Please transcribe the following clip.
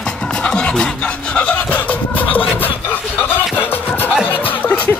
Agora tranca, agora tranca, agora tranca, agora tranca, agora tranca.